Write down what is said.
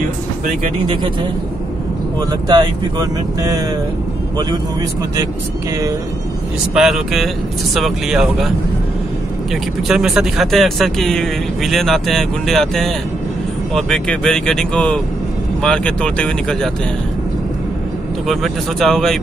Barricading देखे थे, वो लगता है यूपी गवर्नमेंट ने बॉलीवुड मूवीज़ को देख के इंस्पायर होके सबक लिया होगा, क्योंकि पिक्चर में ऐसा दिखाते हैं अक्सर कि विलेन आते हैं, गुंडे आते हैं और बैरिकेडिंग को मार के तोड़ते हुए निकल जाते हैं। तो गवर्नमेंट ने सोचा होगा।